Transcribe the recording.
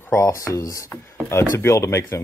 Crosses to be able to make them.